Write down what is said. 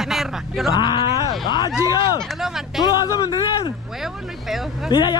Yo lo Ah, chico. Yo lo mantengo. ¿Tú lo vas a mantener? Huevo, no hay pedo. Mira, ya.